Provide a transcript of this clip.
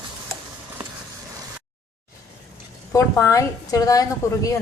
ഇപ്പോൾ പാൽ ചെറുതായൊന്ന് കുറുകി.